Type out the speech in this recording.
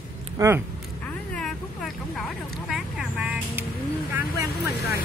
À. Ở khúc cổng đỏ đâu có bán à, mà ăn quen của mình rồi.